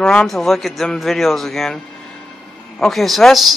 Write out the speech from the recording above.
ROM to look at them videos again. Okay, so that's